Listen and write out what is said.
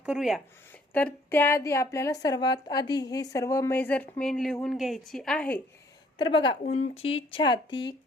करूया. तर त्याआधी आपल्याला सर्वात आधी हे सर्व मेजरमेंट लिहून घ्यायची आहे. तर बघा, उंची, छाती.